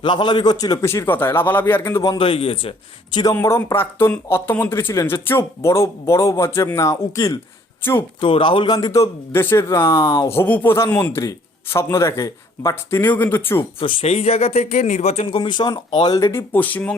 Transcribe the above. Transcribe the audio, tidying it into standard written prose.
লাফালাফি করছিল পিসির কথায়, লাফালাফি আর কিন্তু বন্ধ হয়ে গিয়েছে। চিদম্বরম প্রাক্তন অর্থমন্ত্রী ছিলেন, সে চুপ, বড় বড় হচ্ছে না উকিল, চুপ। তো রাহুল গান্ধী তো দেশের হবু প্রধানমন্ত্রী স্বপ্ন দেখে, বাট তিনিও কিন্তু চুপ। তো সেই জায়গা থেকে নির্বাচন কমিশন অলরেডি পশ্চিমবঙ্গে।